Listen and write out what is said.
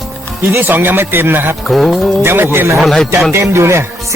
ปีที่สองยังไม่เต็มนะครับ โอ้ ยังไม่เต็มนะครับ มันให้ จะเต็มอยู่เนี่ย